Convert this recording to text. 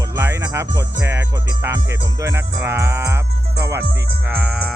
ดไลค์นะครับ กดแชร์ กดติดตามเพจผมด้วยนะครับ สวัสดีครับ